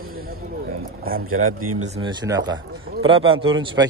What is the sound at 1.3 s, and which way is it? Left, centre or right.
Speech, right.